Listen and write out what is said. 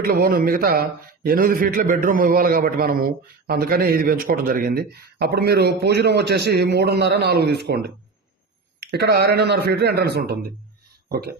ఫీట్లు ఓను, మిగతా 8 ఫీట్ల బెడ్రూమ్ ఇవ్వాలి కాబట్టి మనము అందుకని ఇది పెంచుకోవడం జరిగింది. అప్పుడు మీరు పూజ రూమ్ వచ్చేసి 3.5 4 తీసుకోండి. ఇక్కడ 2.5 ఫీట్లు ఎంట్రన్స్ ఉంటుంది. ఓకే.